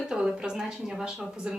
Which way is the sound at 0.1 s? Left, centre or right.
Centre.